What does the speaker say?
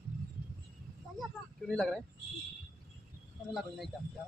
क्यों नहीं लग रहा है? কেন লাগুই না এটা?